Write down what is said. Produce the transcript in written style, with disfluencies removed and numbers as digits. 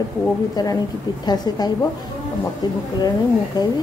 ପୁଅ ବି ତାର ଆଣିକି ପିଠା ସେ ଖାଇବ, ଆଉ ମୋତେ ଭୋକ ହେଲାଣି, ମୁଁ ଖାଇବି।